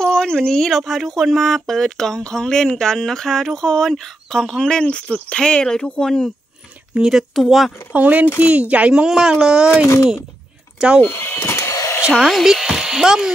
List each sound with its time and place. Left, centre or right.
0.0 s speech: centre
6.9 s speech: right
7.3 s speech: centre
7.9 s speech: right
9.0 s speech: centre
11.0 s speech: left
11.7 s a sound: left
12.3 s speech: centre